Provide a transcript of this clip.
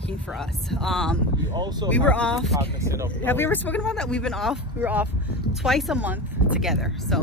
For us. We were off. Have we ever spoken about that? We've been off. We were off twice a month together. So.